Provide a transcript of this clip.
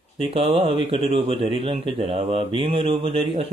दिखावा, विकट रूप धरि लंक जरावा, भीम रूप धरि।